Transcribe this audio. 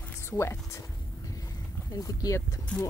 Sweat. En diciet.